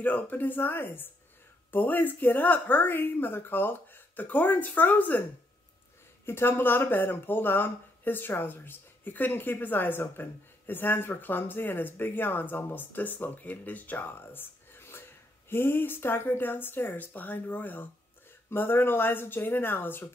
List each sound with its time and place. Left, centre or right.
0.0 s speech: left
6.2 s speech: left